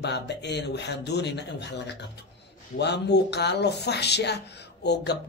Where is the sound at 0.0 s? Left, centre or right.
Left.